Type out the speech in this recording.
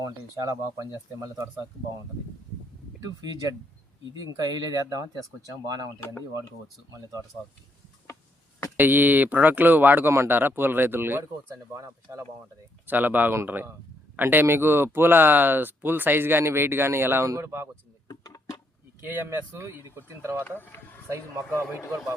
బాగుంటాయి, చాలా బాగా పనిచేస్తాయి. మళ్ళీ తోట సాగుకి బాగుంటుంది. ఇటు ఫీజెడ్ ఇది ఇంకా వేయలేదు, వేద్దామని తీసుకొచ్చాము. బాగానే ఉంటాయండి, వాడుకోవచ్చు మళ్ళీ తోట సాగుకి. ఈ ప్రొడక్ట్లు వాడుకోమంటారా పూల రైతులు? వాడుకోవచ్చు అండి, బాగా చాలా బాగుంటుంది. చాలా బాగుంటుంది. అంటే మీకు పూల సైజ్ కానీ వెయిట్ కానీ ఎలా ఉంది? కూడా బాగా వచ్చింది. ఈ కేఎంఎస్ ఇది కొట్టిన తర్వాత సైజు మొగ్గ వెయిట్ కూడా బాగా.